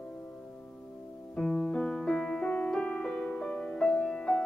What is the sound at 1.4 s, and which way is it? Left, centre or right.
Music, centre.